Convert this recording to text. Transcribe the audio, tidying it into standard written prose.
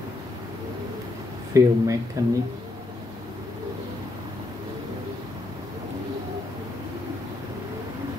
ฟิลแมคคานิค